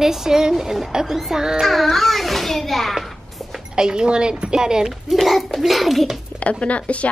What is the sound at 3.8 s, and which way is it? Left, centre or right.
A woman's voice, right.